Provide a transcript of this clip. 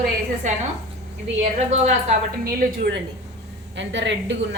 వేసేసాను. ఇది ఎర్ర గోగాకు కాబట్టి నీళ్ళు చూడండి ఎంత రెడ్గా.